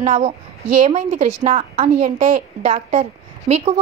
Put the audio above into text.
ఏమైంది కృష్ణ అని అంటే, డాక్టర్ మీకు